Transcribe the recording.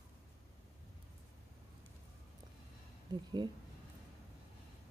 देखिए।